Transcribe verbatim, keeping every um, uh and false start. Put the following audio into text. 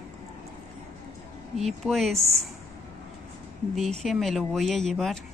Y pues dije, me lo voy a llevar.